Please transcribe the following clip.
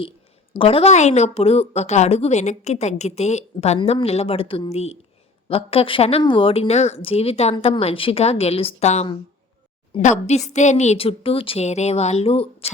గొడవ అయినప్పుడు ఒక అడుగు వెనక్కి తగ్గితే బంధం నిలబడుతుంది. ఒక్క క్షణం ఓడినా జీవితాంతం మనిషిగా గెలుస్తాం. డబ్బిస్తే నీ చుట్టూ చేరేవాళ్ళు.